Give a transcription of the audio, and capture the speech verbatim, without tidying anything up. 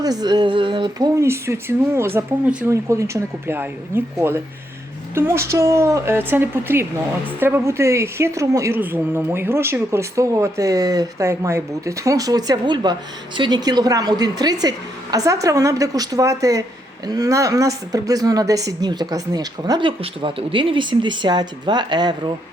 З- е, Повністю ціну, за повну ціну ніколи нічого не купляю. Ніколи. Тому що е, це не потрібно. От треба бути хитрому і розумному, і гроші використовувати так, як має бути. Тому що оця бульба сьогодні кілограм один тридцять, а завтра вона буде коштувати, на, у нас приблизно на десять днів така знижка. Вона буде коштувати один вісімдесят, два євро.